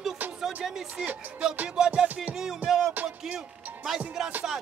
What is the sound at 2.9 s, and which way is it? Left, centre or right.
Music, right.